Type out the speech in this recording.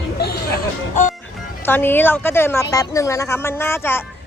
ตอนนี้เราก็เดินมาแป๊บหนึ่งแล้วนะคะ มันน่าจะ